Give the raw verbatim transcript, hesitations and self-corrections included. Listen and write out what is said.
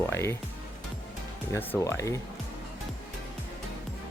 วย นี่ก็สวย